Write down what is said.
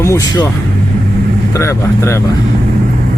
Тому що треба.